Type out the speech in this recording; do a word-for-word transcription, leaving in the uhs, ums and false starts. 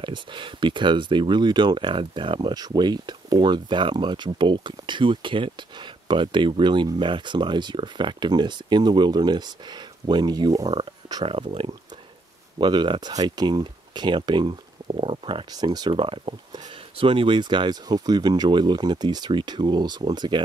Because they really don't add that much weight or that much bulk to a kit, but they really maximize your effectiveness in the wilderness when you are traveling, whether that's hiking, camping, or practicing survival. So anyways, guys, hopefully you've enjoyed looking at these three tools. Once again,